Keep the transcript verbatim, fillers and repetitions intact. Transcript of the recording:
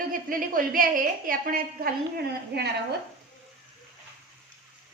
घेतलेली कोलबी आहे ती आपण यात घालून घेणार आहोत.